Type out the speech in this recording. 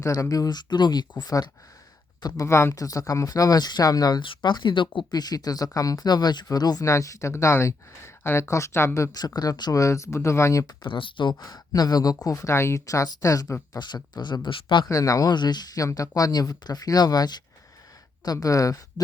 Robił już drugi kufer. Próbowałem to zakamuflować, chciałem nawet szpachli dokupić i to zakamuflować, wyrównać i tak dalej. Ale koszta by przekroczyły zbudowanie po prostu nowego kufra i czas też by poszedł, bo żeby szpachlę nałożyć, ją tak ładnie wyprofilować, to by